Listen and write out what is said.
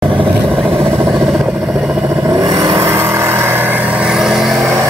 (no speech)